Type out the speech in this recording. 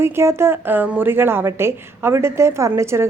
ഉപയോഗിക്കാത്ത മുറികളാവട്ടെ അവിടുത്തെ ഫർണിച്ചറുകൾ.